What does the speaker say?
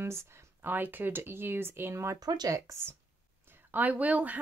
I could use in my projects. I will